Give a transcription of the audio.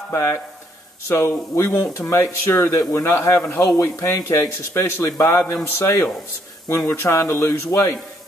Back. So we want to make sure that we're not having whole wheat pancakes, especially by themselves, when we're trying to lose weight.